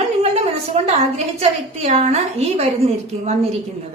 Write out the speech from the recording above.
നിങ്ങളുടെ മനസ്സുകൊണ്ട് ആഗ്രഹിച്ച വ്യക്തിയാണ് ഈ വന്നിരിക്കുന്നത്.